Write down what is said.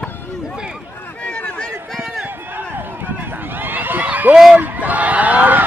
¡Gol!